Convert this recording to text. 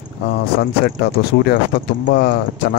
Sunset ಅಥವಾ ಸೂರ್ಯಾಸ್ತ ತುಂಬ ಚೆನ್ನಾಗಿ.